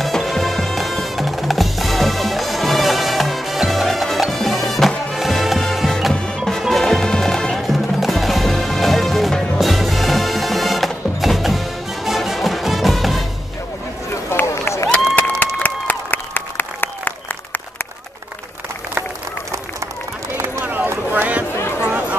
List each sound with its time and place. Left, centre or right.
0.0 s music: centre
14.9 s applause: left
20.3 s run: right
20.6 s run: right
21.1 s a sound: right